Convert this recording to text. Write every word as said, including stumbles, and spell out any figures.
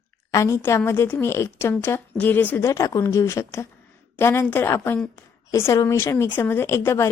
आणि त्यामध्ये तुम्ही एक चमचा जिरेसुद्धा टाकून घेऊ शकता. त्यानंतर आपण हे सर्व मिश्रण मिक्सरमधून एकदा बारीक.